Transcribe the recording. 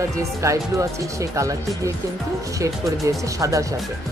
যে sky blue আছে সেই কালারটি দিয়ে কিন্তু শেড করে দিয়েছে সাদার সাথে।